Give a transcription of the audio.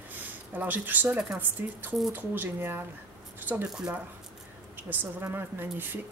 Alors, j'ai tout ça, la quantité, trop, trop génial. Toutes sortes de couleurs. Je trouve ça vraiment magnifique.